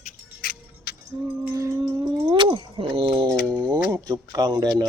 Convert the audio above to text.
โอ้ จุ๊บกล้องด้วยเนาะ